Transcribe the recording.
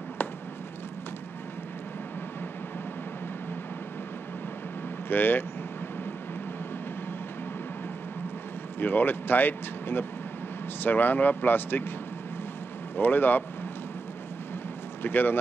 Okay. You roll it tight in the Saran wrap plastic, roll it up to get a